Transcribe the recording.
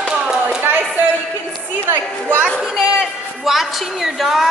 You guys, so you can see like walking it, watching your dog.